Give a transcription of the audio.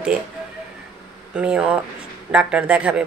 মেয়েও ডাক্তার দেখাবে।